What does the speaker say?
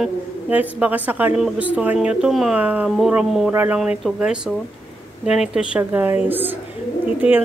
Guys, baka sakali magustuhan nyo to, mga mura-mura lang nito guys, oh. Ganito siya guys. Dito yan.